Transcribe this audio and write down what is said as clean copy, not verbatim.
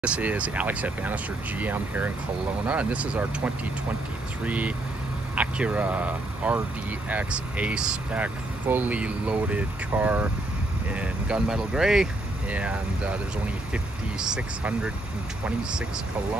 This is Alex at Bannister GM here in Kelowna, and this is our 2023 Acura RDX A-Spec fully loaded car in gunmetal gray, and there's only 5,626 kilometers.